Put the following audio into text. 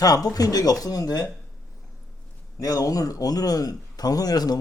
잘 안 뽑힌 적이 없었는데. 내가 오늘은 방송이라서 너무.